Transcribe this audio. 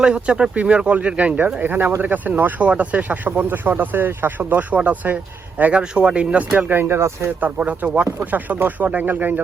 হচ্ছে আপনার প্রিমিয়ার কোয়ালিটির গ্রাইন্ডার। এখানে আমাদের কাছে 900 ওয়াট আছে, 750 ওয়াট আছে, 710 ওয়াট আছে, 1100 watt industrial grinder আছে, তারপরে হচ্ছে Watford 710 watt angle grinder.